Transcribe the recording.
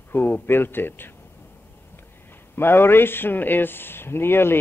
who built it. My oration is nearly